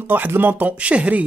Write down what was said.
واحد ال montant شهري.